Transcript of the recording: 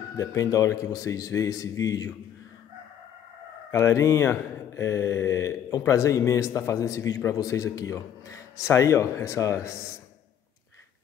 Depende da hora que vocês verem esse vídeo. Galerinha, é um prazer imenso estar fazendo esse vídeo para vocês aqui, ó. Isso aí, ó, essas.